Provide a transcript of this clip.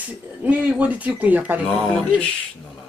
Ni wari t'i kun, y a pas de problème. Non, non, non.